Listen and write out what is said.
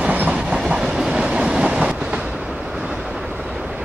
(no speech)